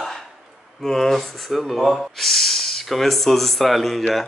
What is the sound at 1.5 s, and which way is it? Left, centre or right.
Speech, centre.